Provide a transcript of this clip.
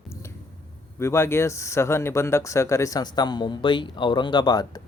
विभागीय सहनिबंधक, सहकारी संस्था, मुंबई, औरंगाबाद.